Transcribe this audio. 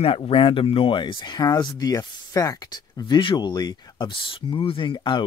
That random noise has the effect visually of smoothing out.